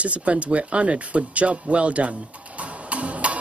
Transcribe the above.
Participants were honored for job well done.